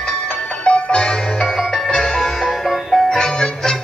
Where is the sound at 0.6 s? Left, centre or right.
Left.